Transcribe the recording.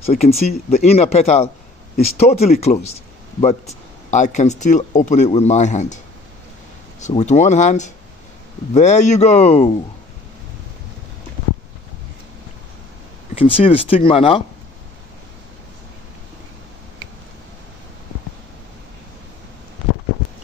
So you can see the inner petal is totally closed, but I can still open it with my hand. So with one hand, there you go. You can see the stigma now.